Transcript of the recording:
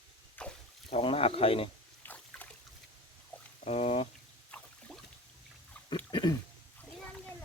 ท้องหน้าใครเนี่ย เออ